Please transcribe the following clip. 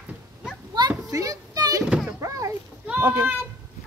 One, See? two, three. Surprise. Okay.